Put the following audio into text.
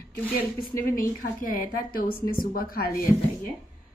क्योंकि अल्पिस ने भी नहीं खा के आया था तो उसने सुबह खा लिया था ये।